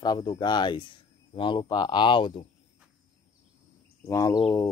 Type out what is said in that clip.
Flávio do Gás, um alô para Aldo, um alô.